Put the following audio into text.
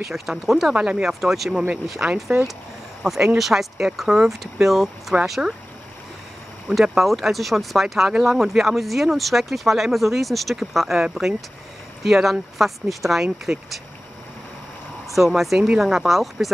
Ich euch dann drunter, weil er mir auf Deutsch im Moment nicht einfällt. Auf Englisch heißt er Curved Bill Thrasher. Und er baut also schon 2 Tage lang und wir amüsieren uns schrecklich, weil er immer so Riesenstücke bringt, die er dann fast nicht reinkriegt. So, mal sehen, wie lange er braucht, bis